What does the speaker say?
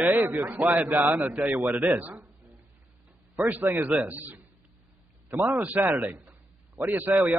If you quiet down, I'll tell you what it is. First thing is this. Tomorrow's Saturday. What do you say we